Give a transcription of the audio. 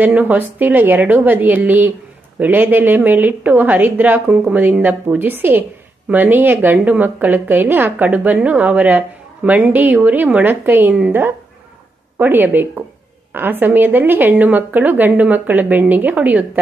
ಇದನ್ನು ಹೊಸ್ತಿಲ ಎರಡೂ ಬದಿಯಲ್ಲಿ ವಿಳೆದೆಲೆ ಮೇಲಿಟ್ಟು ಹರಿದ್ರ ಕುಂಕುಮದಿಂದ ಪೂಜಿಸಿ ಮನೆಯ ಗಂಡು ಮಕ್ಕಳ ಕೈಲಿ ಆ ಕಡುಬನ್ನು ಅವರ ಮಂಡಿಯೂರಿ ಮೊಣಕೈಯಿಂದ ಹೊಡೆಯಬೇಕು. ಆ ಸಮಯದಲ್ಲಿ ಹೆಣ್ಣು ಮಕ್ಕಳು ಗಂಡು ಮಕ್ಕಳ ಬೆನ್ನಿಗೆ ಹೊಡೆಯುತ್ತಾರೆ.